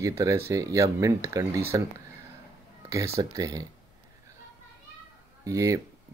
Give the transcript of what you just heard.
की तरह से या मिंट कंडीशन कह सकते हैं। ये।